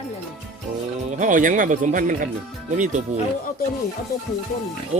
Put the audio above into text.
โอ้เขาเอาหยังมาผสมพันธุ์มันครับนี่ว่ามีตัวผู้ เอาตัวนี้เอาตัวผู้ตัวนี้ โอ้